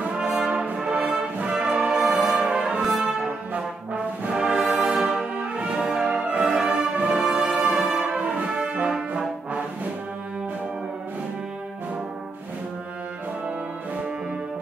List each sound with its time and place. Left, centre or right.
0.1 s brass instrument: centre
0.9 s music: right
2.9 s brass instrument: centre
3.3 s brass instrument: right
4.5 s music: centre
4.9 s brass instrument: centre
5.2 s brass instrument: right
6.4 s music: centre
6.8 s music: right
7.2 s music: centre
7.7 s brass instrument: centre
8.1 s brass instrument: right